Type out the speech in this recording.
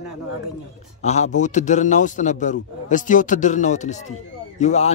ነው ያገኘሁት። አሀ፣ በውትድርና ውስጥ ነበሩ። እስቲ የውትድርናዎትን እስቲ።